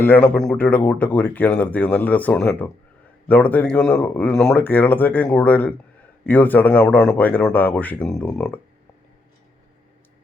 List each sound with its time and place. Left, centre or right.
0.0 s speech: centre